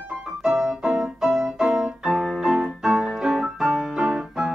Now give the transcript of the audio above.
(no speech)